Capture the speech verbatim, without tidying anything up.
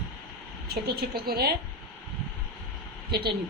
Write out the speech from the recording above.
ছোট ছোট করে কেটে নিব।